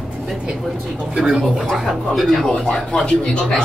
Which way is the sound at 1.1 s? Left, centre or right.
Centre.